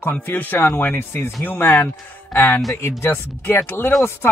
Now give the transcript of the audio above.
Confusion when it sees human, and it just get little stuck.